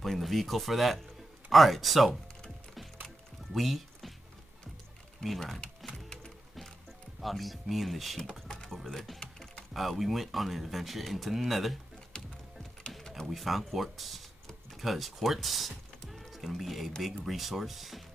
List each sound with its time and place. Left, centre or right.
0.0 s speech: centre
3.5 s speech: centre
5.2 s speech: centre
5.8 s music: centre
7.2 s speech: centre
8.6 s music: centre
9.2 s typing: centre
9.8 s speech: centre
12.1 s music: centre
13.3 s speech: centre